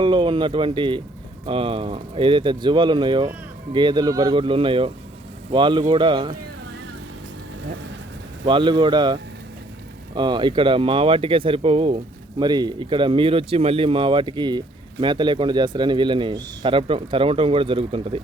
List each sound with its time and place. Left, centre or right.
0.0 s speech: centre
8.4 s speech: centre